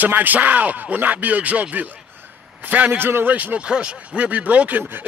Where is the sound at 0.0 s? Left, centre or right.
Right.